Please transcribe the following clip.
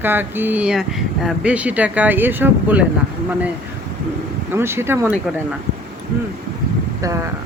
কি বেশি টাকা এসব বলে না, মানে আমার সেটা মনে করে না। তা।